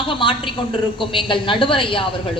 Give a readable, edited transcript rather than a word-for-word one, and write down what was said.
மாற்றிக் கொண்டிருக்கும் எங்கள் நடுவர் ஐயா அவர்களுக்கும்.